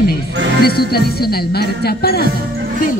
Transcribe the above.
De su tradicional marcha parada de